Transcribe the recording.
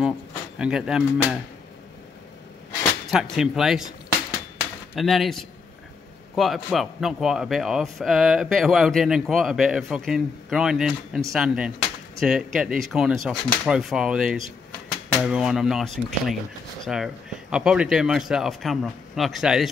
Up and get them tacked in place, and then it's quite a, well, not quite a bit off, a bit of welding and quite a bit of fucking grinding and sanding to get these corners off and profile these where we want them nice and clean. So I'll probably do most of that off camera. Like I say, this